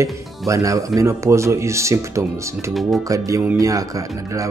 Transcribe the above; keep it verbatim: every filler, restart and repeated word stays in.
Bana menopausal symptoms, nti bw'oba okaddiye mu myaka, naddala.